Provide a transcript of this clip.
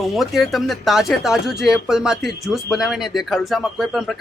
હું અત્યારે તમને તાજે તાજું જે એપલમાંથી જ્યુસ બનાવીને દેખાડું છું. આમાં કોઈ પણ પ્રકાર